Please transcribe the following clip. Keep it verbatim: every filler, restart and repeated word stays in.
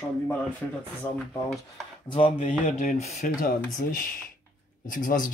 Schauen, wie man einen Filter zusammenbaut. Und zwar haben wir hier den Filter an sich, beziehungsweise